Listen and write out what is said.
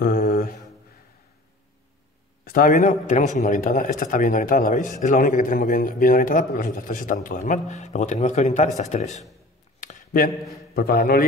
Estaba viendo, tenemos una orientada, esta está bien orientada, ¿la veis? Es la única que tenemos bien orientada porque las otras tres están todas mal. Luego tenemos que orientar estas tres. Bien, pues para no